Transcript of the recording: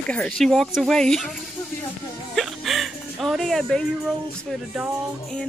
Look at her. She walks away. Oh, they got baby robes for the doll and